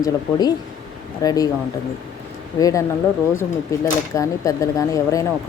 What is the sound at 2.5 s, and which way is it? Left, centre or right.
Speech, centre.